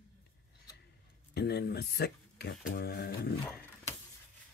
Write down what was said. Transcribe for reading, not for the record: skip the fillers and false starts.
And then my second one.